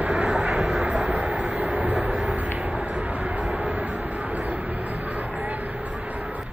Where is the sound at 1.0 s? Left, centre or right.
Right.